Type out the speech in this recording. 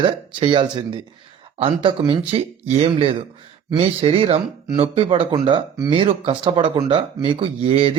చేయాల్సింది. అంతకు మించి ఏం లేదు. మీ శరీరం నొప్పి పడకుండా, మీరు కష్టపడకుండా మీకు ఏది.